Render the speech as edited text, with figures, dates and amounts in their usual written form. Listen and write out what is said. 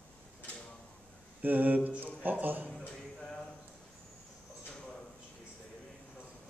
Sok mintavétel, az csak arra kis részre érvényes,